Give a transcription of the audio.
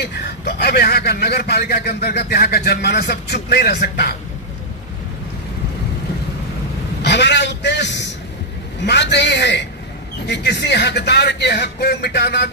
तो अब यहाँ का नगर पालिका के अंतर्गत यहाँ का जनमानस अब चुप नहीं रह सकता। हमारा उद्देश्य मात्र यही है कि किसी हकदार के हक को मिटाना।